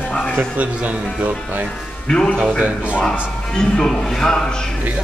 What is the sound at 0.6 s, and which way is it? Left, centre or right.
Speech, right.